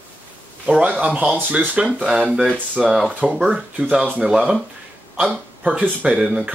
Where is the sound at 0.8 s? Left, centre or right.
Right.